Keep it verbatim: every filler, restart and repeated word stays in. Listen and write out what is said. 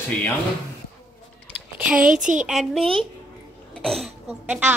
Too young. Katie and me. And I.